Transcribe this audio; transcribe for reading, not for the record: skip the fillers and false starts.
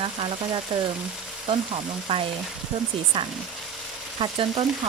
นะคะ แล้วก็จะเติมต้นหอมลงไปเพิ่มสีสัน ผัดจนต้นหอม